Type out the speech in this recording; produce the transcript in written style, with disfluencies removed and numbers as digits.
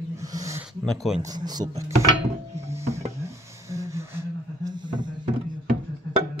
Na końcu słupek.